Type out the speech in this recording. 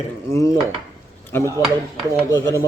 No, আমি তোমাকে এখানে।